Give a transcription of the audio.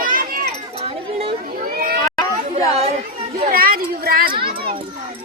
Yuvraj, Yuvraj.